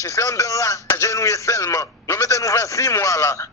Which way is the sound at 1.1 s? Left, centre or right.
Left.